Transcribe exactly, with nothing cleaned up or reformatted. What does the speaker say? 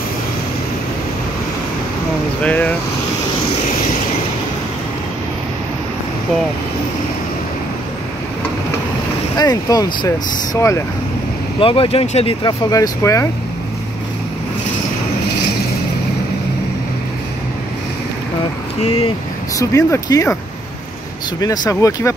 Vamos ver. Bom. Entonces, olha, logo adiante ali, Trafalgar Square. Aqui, subindo aqui, ó. Subindo essa rua aqui vai